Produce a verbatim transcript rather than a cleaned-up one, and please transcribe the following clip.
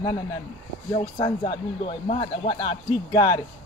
Nananami yaw sansa ɗum ɗo e maɗa waɗa tiggare.